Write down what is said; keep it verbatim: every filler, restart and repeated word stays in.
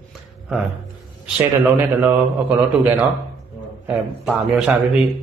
အာဆဲတစ်လုံးနဲ့တစ်လုံးအကုန်လုံးတူတယ်နော်။အဲပါမျိုးစားဖြစ်ဖြစ်။